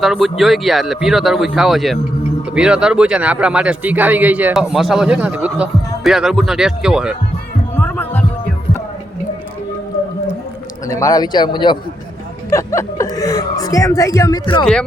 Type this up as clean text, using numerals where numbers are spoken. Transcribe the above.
તરબૂચ જોઈ ગયા એટલે પીરો તરબૂચ ખાવો છે, તો પીરો તરબૂચ અને આપણા માટે સ્ટીક આવી ગઈ છે. મસાલો છે કે નથી પૂછતો? પીરા તરબૂચનો ટેસ્ટ કેવો છે? નોર્મલ તરબૂચ જેવો. અને મારા વિચાર મુજબ સ્કેમ થઈ ગયો મિત્રો. કેમ?